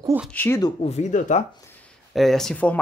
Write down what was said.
Curtido o vídeo, tá? Essa informação.